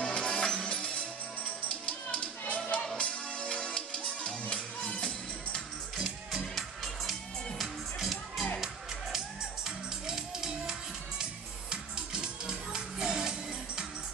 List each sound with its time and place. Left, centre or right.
0.0 s music: left
3.0 s music: left
6.5 s music: centre
9.7 s music: centre